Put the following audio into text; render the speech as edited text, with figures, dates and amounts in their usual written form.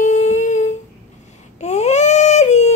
Eri.